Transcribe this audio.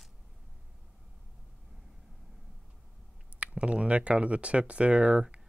Little nick out of the tip there.